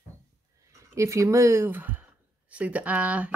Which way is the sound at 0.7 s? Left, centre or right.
Right.